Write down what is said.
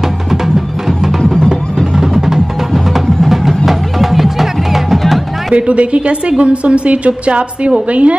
बेटू देखिए कैसे गुमसुम सी चुपचाप सी हो गई हैं।